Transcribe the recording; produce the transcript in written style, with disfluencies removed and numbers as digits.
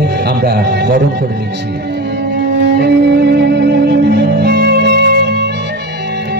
আমরা বরণ করে নিচ্ছি।